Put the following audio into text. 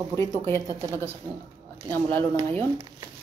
Paborito kaya talaga sa aking amo, lalo na ngayon.